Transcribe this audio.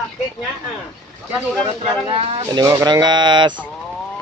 Ini bawa keranggas.